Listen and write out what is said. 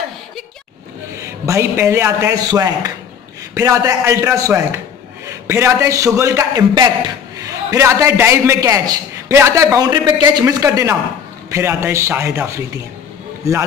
भाई पहले आता है स्वैग, फिर आता है अल्ट्रा स्वैग, फिर आता है शुगल का इम्पैक्ट, फिर आता है डाइव में कैच, फिर आता है बाउंड्री पे कैच मिस कर देना, फिर आता है शाहिद आफरीदी। लाल।